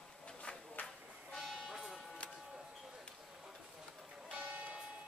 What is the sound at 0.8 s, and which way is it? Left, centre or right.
Train, left.